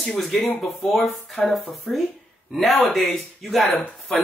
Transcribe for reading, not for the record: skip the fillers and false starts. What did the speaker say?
You was getting before kind of for free. Nowadays, you gotta